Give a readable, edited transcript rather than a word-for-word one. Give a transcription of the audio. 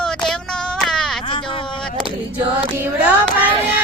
દેવનો વાસ જો. ત્રીજો દીવડો.